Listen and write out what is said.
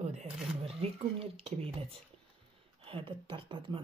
ودابا نوريكم يا الكبيدات هذا الطرطه.